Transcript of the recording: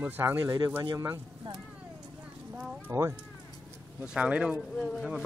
Một sáng thì lấy được bao nhiêu măng? Ôi, một sáng lấy được một.